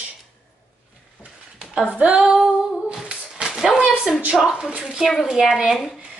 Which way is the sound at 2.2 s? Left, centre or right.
Centre.